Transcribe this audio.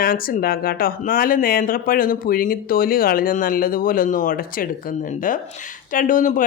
Snacks ഉണ്ടാക്കാം കേട്ടോ. 4 നേന്ത്രപ്പഴം ഒന്ന് പുഴുങ്ങി തൊലി കളഞ്ഞ് നല്ലതുപോലെ ഒന്ന് ഉടച്ചെടുക്കുന്നുണ്ട്. 2-3.